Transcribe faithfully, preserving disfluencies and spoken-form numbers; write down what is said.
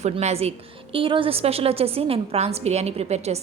Food Magic. ఈరోజు special వచ్చేసి నేను ప్రాన్స్ బిర్యానీ ప్రిపేర్ చేస్తున్నాను.